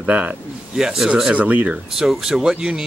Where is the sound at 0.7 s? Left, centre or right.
Centre.